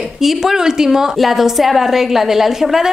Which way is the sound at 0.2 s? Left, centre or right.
Centre.